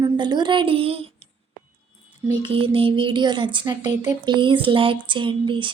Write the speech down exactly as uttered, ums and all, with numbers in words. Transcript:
ఉండలు రెడీ. మీకు ఈ వీడియో నచ్చినట్టయితే ప్లీజ్ లైక్ చేయండి.